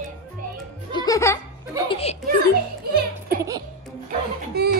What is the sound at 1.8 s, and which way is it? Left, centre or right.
Speech, centre.